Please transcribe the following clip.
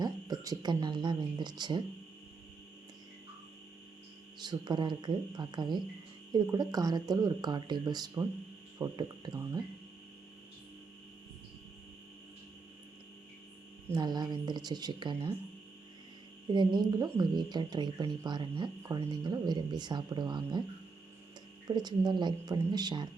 இப்போ சிக்கன் நல்லா வெந்துருச்சு. சூப்பராக இருக்குது பார்க்கவே. இது கூட காரத்தூள் ஒரு 1/4 டேபிள் ஸ்பூன் போட்டுக்கிட்டுக்கோங்க. நல்லா வெந்துருச்சு சிக்கனை. இதை நீங்களும் உங்கள் வீட்டில் ட்ரை பண்ணி பாருங்கள். குழந்தைங்களும் விரும்பி சாப்பிடுவாங்க. பிடிச்சிருந்தால் லைக் பண்ணுங்கள், ஷேர்.